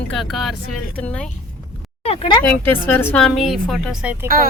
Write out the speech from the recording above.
ఇంకా కార్స్ వెళ్తున్నాయి. వెంకటేశ్వర స్వామి ఫొటోస్ అయితే.